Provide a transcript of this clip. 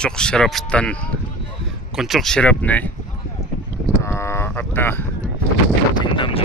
मचोक शेरब तन, कोंचोक शेरब ने अपना किंगडम जो।